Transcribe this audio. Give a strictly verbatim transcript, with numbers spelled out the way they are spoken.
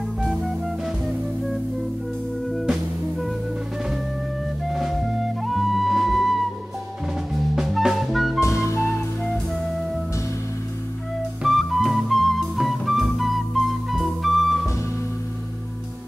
(no speech)